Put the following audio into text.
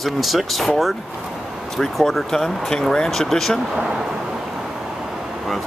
2006 Ford 3/4 ton King Ranch Edition with